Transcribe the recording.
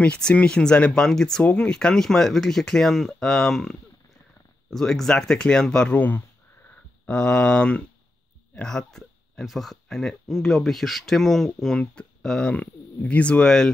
Mich ziemlich in seine Bann gezogen. Ich kann nicht mal wirklich erklären, so exakt erklären, warum. Er hat einfach eine unglaubliche Stimmung und visuell.